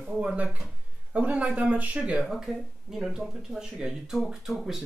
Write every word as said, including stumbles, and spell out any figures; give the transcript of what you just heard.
Oh, I'd like, I wouldn't like that much sugar. Okay, you know, don't put too much sugar. You talk, talk with